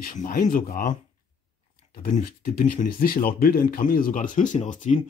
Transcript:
Ich meine sogar, da bin ich mir nicht sicher, laut Bildern kann man hier sogar das Höschen ausziehen.